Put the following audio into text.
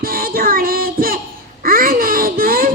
જોડે છે અને દેશ.